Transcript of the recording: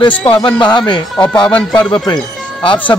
इस पावन माह में और पावन पर्व पे आप सब।